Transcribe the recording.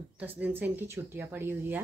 10 दिन से इनकी छुट्टियां पड़ी हुई है।